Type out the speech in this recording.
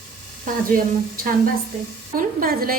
भाजूया मग, छान भाजते. पण भाजला.